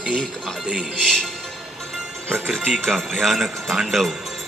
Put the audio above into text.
एक आदेश, प्रकृति का भयानक तांडव।